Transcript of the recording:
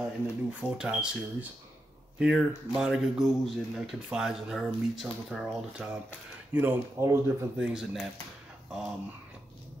In the new Photon series. Here, Monica goes and confides in her, meets up with her all the time. You know, all those different things in that.